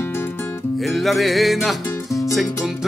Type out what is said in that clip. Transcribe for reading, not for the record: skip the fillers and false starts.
En la arena se encontró.